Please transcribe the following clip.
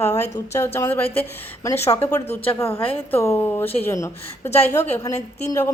হয়। দুধ চা হচ্ছে আমাদের বাড়িতে মানে শখে পড়ে দুধ চা খাওয়া হয়, তো সেই জন্য। তো যাই হোক, ওখানে তিন রকম।